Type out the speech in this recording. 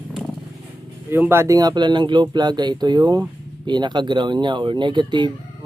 Yung body nga pala ng glow plug ay ito yung pinaka ground niya or negative.